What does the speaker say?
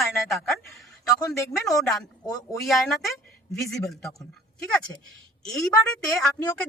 আয়নায় তাকান, তখন দেখবেন ও ওই আয়নাতে ভিজিবল তখন, ঠিক আছে? এইবারেতে আপনি ওকে